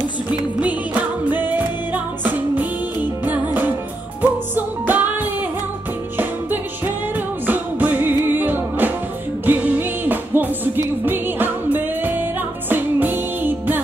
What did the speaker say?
Won't you give me a minute after midnight? Won't somebody help me chase the shadows away? Give me, won't you give me a minute after midnight?